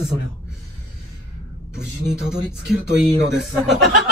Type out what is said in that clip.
それは。無事にたどり着けるといいのですが。